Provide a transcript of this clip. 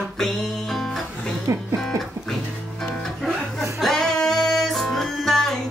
Last night.